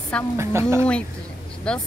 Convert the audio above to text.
Muito, gente. Dança.